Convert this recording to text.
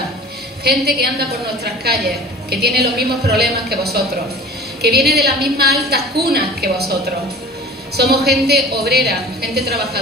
Gente que anda por nuestras calles, que tiene los mismos problemas que vosotros, que viene de las mismas altas cunas que vosotros. Somos gente obrera, gente trabajadora.